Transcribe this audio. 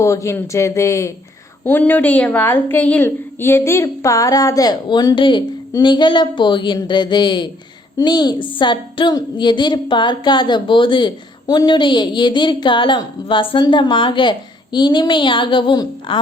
போகின்றது. உன்னுடைய வாழ்க்கையில் எதிர்பாராத ஒன்று நிகழப்போகின்றது. நீ சற்றும் எதிர்பார்க்காத போது உன்னுடைய எதிர்காலம் வசந்தமாக இனிமையாகவும்.